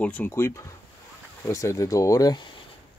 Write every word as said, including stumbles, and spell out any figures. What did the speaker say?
Colț un cuib, ăsta e de două ore.